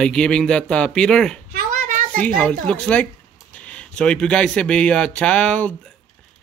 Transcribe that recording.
By giving that Peter. How about See how it looks like? So if you guys have a child.